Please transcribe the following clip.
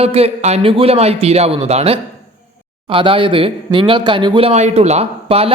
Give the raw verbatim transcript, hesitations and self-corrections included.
നിങ്ങൾക്ക് അനുകൂലമായി തീരാവുന്നതാണ്. അതായത് നിങ്ങൾക്ക് അനുകൂലമായിട്ടുള്ള പല.